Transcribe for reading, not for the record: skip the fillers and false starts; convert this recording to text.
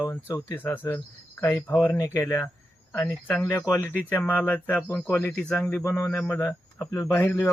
34 असेल, काही फवारणी केल्या आणि चांगल्या क्वालिटीच्या मालाचं आपण क्वालिटी चांगली बनवण्यामुळं आपल्याला बाहेरील.